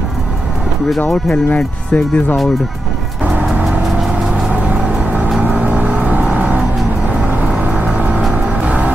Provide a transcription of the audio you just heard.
Without helmet, check this out.